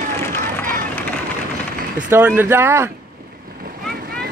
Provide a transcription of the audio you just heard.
It's starting to die?